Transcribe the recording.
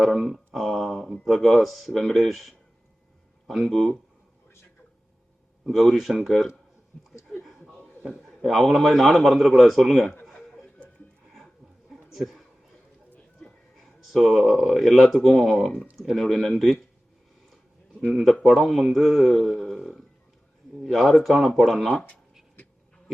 அரண், பிரகாஷ், வெங்கடேஷ், அன்பு, கௌரி சங்கர், அவங்கள மாதிரி நானும் மறந்துடக்கூடாது, சொல்லுங்க. ஸோ எல்லாத்துக்கும் என்னுடைய நன்றி. இந்த படம் வந்து யாருக்கான படம்னா